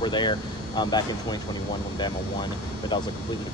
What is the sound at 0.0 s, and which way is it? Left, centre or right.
Speech, centre.